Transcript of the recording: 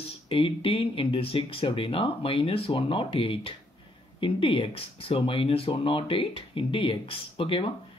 18 into 6 அப்படின்னா minus 108 into x. So minus 108 into x. ஓகேவா?